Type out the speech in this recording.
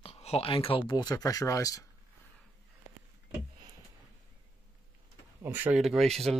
Hot and cold water pressurised. I'm sure you'd agree she's a